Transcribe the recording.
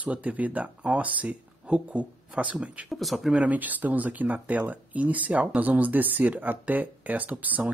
Sua TV da AOC Roku facilmente. Então, pessoal, primeiramente estamos aqui na tela inicial. Nós vamos descer até esta opção.